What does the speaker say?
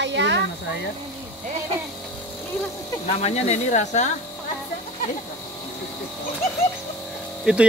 Ini nama saya. Namanya Neni Rasa. Itu.